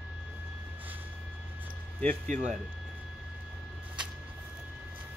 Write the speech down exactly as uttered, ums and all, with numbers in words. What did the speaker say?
If you let it.